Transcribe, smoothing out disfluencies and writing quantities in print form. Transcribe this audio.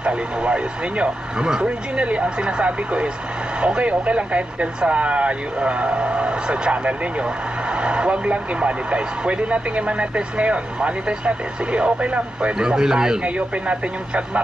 Talino Warriors ninyo. Tama. Originally, ang sinasabi ko is, okay lang kahit dyan sa channel ninyo, huwag lang i-monetize. Pwede natin i-monetize ngayon. Monetize natin. Sige, okay lang. Pwede lang. Kahit Okay lang yun. Nga i-open natin yung chat box.